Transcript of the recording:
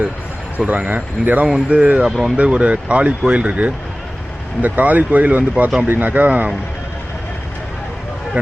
சொல்கிறாங்க. இந்த இடம் வந்து அப்புறம் வந்து ஒரு காளி கோயில் இருக்குது. இந்த காளி கோயில் வந்து பார்த்தோம் அப்படின்னாக்கா.